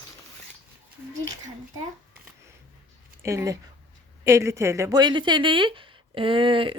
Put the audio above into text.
Bir tane de. 50. 50 TL. Bu 50 TL'yi.